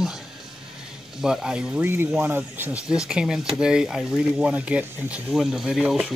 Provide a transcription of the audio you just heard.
But I really want to, since this came in today, I really want to get into doing the videos.